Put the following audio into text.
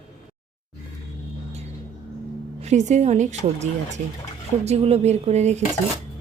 ফ্রিজে অনেক সবজি আছে, সবজিগুলো বের করে রেখেছি।